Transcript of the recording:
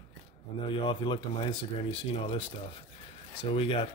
I know y'all, if you looked at my Instagram, you've seen all this stuff. So we got